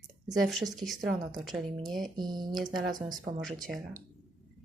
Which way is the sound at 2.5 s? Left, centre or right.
Centre.